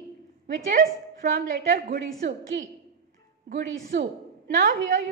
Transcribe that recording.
Which is from letter Gudisu, Ki, Gudisu. Now here you